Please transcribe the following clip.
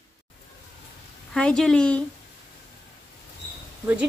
Hi Julie. Bujji.